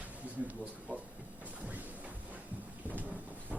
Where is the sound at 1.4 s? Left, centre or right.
Right.